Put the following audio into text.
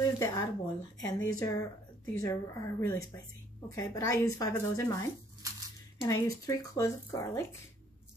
De arbol, and these are really spicy, okay? But I use 5 of those in mine. And I use 3 cloves of garlic.